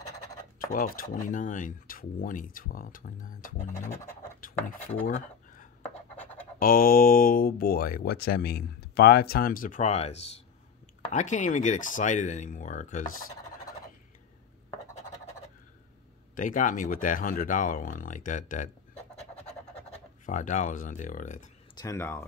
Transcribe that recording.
12, 29, 20, 12, 29, 20, nope, 24. Oh boy, what's that mean? 5 times the prize. I can't even get excited anymore because they got me with that $100 one, like that $5 on there or that $10.